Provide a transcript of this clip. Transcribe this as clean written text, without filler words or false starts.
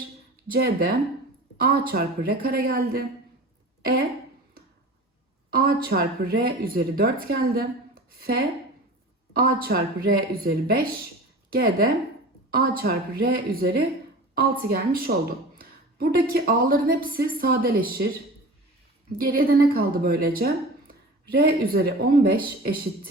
C de A çarpı R kare geldi. E A çarpı R üzeri 4 geldi. F A çarpı R üzeri 5. G de A çarpı R üzeri 6 gelmiş oldu. Buradaki A'ların hepsi sadeleşir. Geriye de ne kaldı böylece? R üzeri 15 eşittir.